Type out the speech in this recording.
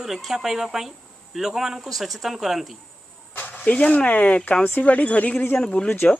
ରକ୍ଷା ପାଇବା ପାଇଁ ଲୋକମାନଙ୍କୁ ସଚେତନ କରାନ୍ତି। ଏଇ ଯେନ୍ କାଉଁସି ବାଡ଼ି ଧରିକିରି ଯେନ୍ ବୁଲୁଛ।